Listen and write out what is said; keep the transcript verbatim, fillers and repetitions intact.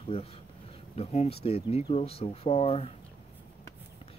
With the Homestead Negro so far.